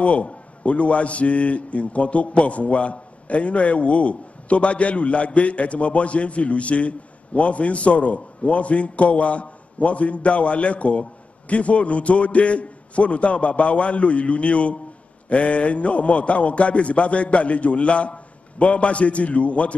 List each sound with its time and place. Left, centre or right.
0.0 s a man's voice: left